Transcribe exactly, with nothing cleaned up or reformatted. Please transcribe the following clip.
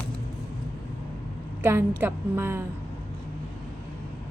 การกลับมา